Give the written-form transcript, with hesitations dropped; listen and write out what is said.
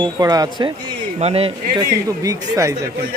করা আছে, মানে এটা কিন্তু বিগ সাইজের কিন্তু।